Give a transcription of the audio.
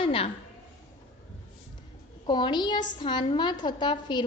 ના કોણીય સ્થાનમાં થતા.